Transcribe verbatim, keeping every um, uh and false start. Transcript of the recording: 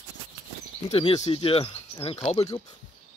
Hinter mir seht ihr einen Cowboy Club.